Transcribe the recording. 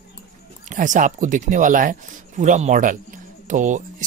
ऐसा आपको दिखने वाला है पूरा मॉडल। तो।